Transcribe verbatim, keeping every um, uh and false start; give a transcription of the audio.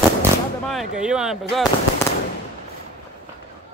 Más que iban a empezar.